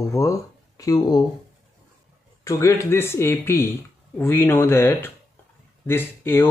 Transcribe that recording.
Over QO. To get this AP, we know that this AO.